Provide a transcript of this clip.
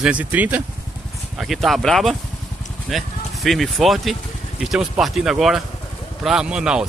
230. Aqui tá a braba, né? Firme e forte. Estamos partindo agora para Manaus.